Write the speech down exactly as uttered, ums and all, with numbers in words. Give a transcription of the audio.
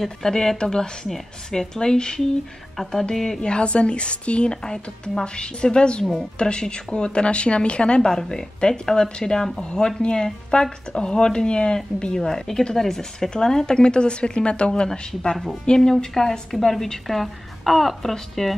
Tady je to vlastně světlejší a tady je házený stín a je to tmavší. Si vezmu trošičku té naší namíchané barvy. Teď ale přidám hodně, fakt hodně bílé. Jak je to tady zesvětlené, tak my to zesvětlíme touhle naší barvou. Jemňoučká, hezky barvička a prostě.